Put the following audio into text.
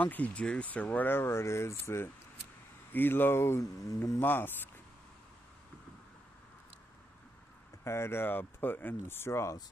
Monkey juice or whatever it is that Elon Musk had put in the straws.